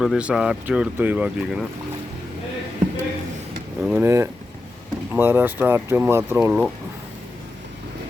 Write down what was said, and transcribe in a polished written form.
Pradesh RTO എടുത്ത് ഒഴിവാക്കിയിരിക്കണം. അങ്ങനെ Maharashtra RTO മാത്രമേ ഉള്ളൂ.